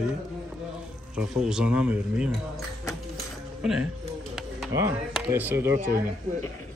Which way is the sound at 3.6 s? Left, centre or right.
Centre.